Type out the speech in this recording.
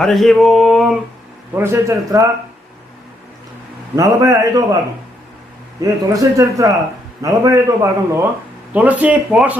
హరి ఓం. తులసి చరిత్ర 45వ భాగం. ఈ తులసి చరిత్ర 45వ భాగంలో తులసి పోషణ.